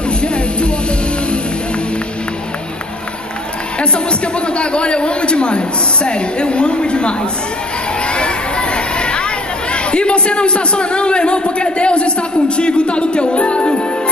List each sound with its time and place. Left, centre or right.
0.2 s music: left
3.8 s a man's voice: left